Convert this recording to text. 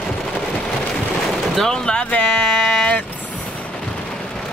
Don't love it.